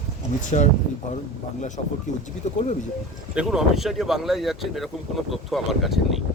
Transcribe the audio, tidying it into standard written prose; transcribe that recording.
অমিত শাহর এই বাংলা সফর কি উজ্জীবিত করবে বিজেপি? দেখুন, অমিত শাহ যে বাংলায় যাচ্ছেন এরকম কোনো তথ্য আমার কাছে নেই।